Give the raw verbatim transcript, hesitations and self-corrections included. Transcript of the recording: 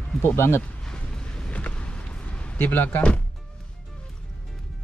Empuk banget. Di belakang.